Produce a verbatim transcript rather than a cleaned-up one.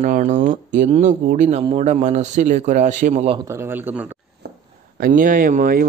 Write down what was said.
എന്നുകൂടി നമ്മുടെ മനസ്സിലേക്കൊരാശയം അള്ളാഹു തആല നൽകുന്നുണ്ട്. അന്യായമായി.